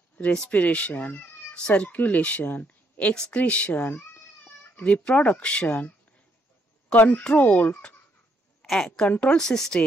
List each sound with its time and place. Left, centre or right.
0.2 s speech: centre
9.0 s speech: centre